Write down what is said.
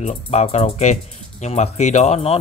bao karaoke, nhưng mà khi đó nó.